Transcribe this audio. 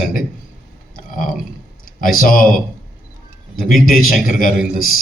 అండి. I saw the vintage Shankar గారు in this.